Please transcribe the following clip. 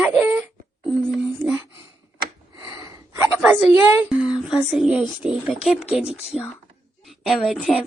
Hadi. İzninizle. Hadi fasulye. Fasulye işte İpek hep gecikiyor. Evet hep.